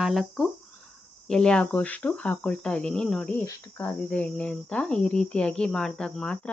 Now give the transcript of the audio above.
4 ಎಲೆ ಆಗುವಷ್ಟು ಹಾಕ್ಕೊಳ್ತಾ ಇದ್ದೀನಿ. ನೋಡಿ ಎಷ್ಟು ಕಾದಿದೆ ಎಣ್ಣೆ ಅಂತ. ಈ ರೀತಿಯಾಗಿ ಮಾಡಿದಾಗ ಮಾತ್ರ.